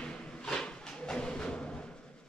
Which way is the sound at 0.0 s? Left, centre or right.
Left.